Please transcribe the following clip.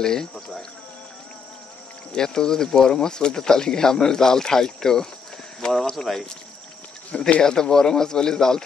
এত যদি বড় মাছ হইতো তাহলে কি আপনার জাল থাকতো? বড় মাছও নাই। এত বড় মাছ বলে জাল।